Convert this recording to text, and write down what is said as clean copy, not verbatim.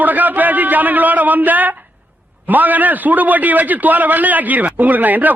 புடக்கா பேசி ஜனங்களோட வந்த மகனை சுடுபட்டி வச்சு தோலை வெள்ளையாக்கிடுவேன். உங்களுக்கு நான் என்ன?